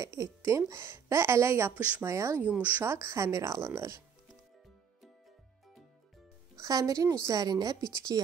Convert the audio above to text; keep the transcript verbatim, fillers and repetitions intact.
Etdim və ələ yapışmayan yumuşaq xəmir alınır. Xəmirin üzərinə bitki